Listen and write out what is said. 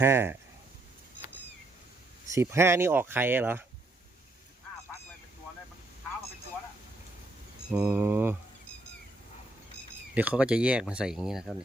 15 นี่ออกไข่เหรอ 5ฟักเลยเป็นตัวเลยมันเท้าก็เป็นตัวแล้ว อ๋อ เดี๋ยวเขาก็จะแยกมาใส่อย่างนี้นะครับ